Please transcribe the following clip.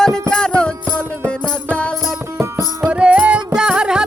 কারো চলবে না চালাকি। ওরে যাহার।